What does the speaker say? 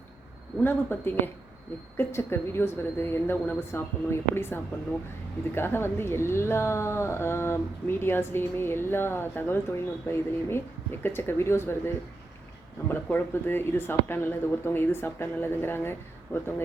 உணவு பற்றிங்க எக்கச்சக்க வீடியோஸ் வருது. எந்த உணவு சாப்பிட்ணும், எப்படி சாப்பிட்ணும், இதுக்காக வந்து எல்லா மீடியாஸ்லேயுமே எல்லா தகவல் தொழில்நுட்ப இதுலேயுமே எக்கச்சக்க வீடியோஸ் வருது. நம்மளை குழப்புது. இது சாப்பிட்டா நல்லது, ஒருத்தவங்க இது சாப்பிட்டா நல்லதுங்கிறாங்க, ஒருத்தவங்க.